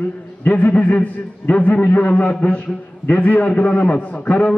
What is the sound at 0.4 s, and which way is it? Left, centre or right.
A man's voice, left.